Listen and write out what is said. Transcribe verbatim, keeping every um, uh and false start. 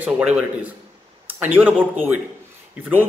Or whatever it is. And even about COVID, if you don't